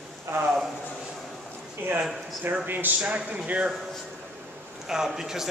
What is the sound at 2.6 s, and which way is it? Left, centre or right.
Speech, right.